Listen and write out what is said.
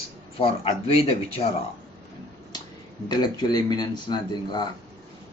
For Advaita Vichara. Intellectual எமினன்ஸ்னால் தெரியுங்களா?